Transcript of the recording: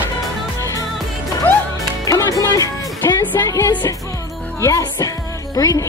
Come on, come on. 10 seconds. Yes. Breathe.